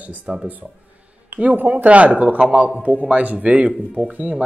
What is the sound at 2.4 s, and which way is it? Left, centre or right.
A man's voice, centre.